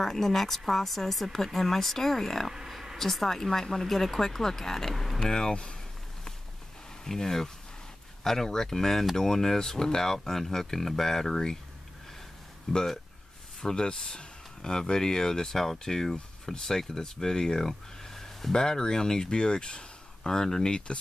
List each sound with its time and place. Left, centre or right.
0.0 s speech: centre
5.2 s speech: centre
7.1 s speech: centre
12.7 s speech: centre